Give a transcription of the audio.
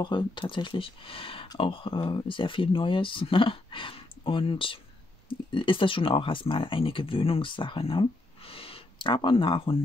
Tatsächlich auch sehr viel Neues, ne? Und ist das schon auch erstmal eine Gewöhnungssache, ne? Aber nach und